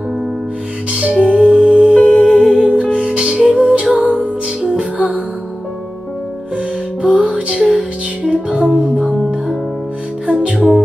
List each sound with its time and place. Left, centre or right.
0.9 s music: right
2.0 s music: left
2.4 s music: right
6.5 s music: right
10.2 s music: right